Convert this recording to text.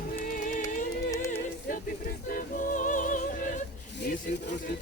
Явився ти, Христе Боже, і світ.